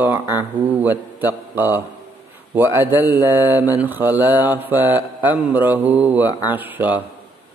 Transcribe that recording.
Ata'ahu wattaqah wa adalla man khalafa amrahu wa 'ashah.